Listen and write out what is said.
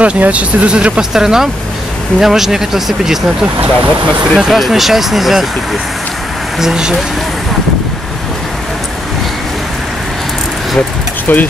Я сейчас иду, смотрю по сторонам, меня можно ехать велосипедист, но тут Да, вот навстречу на красную едет часть нельзя велосипедист. Заезжать. Вот что.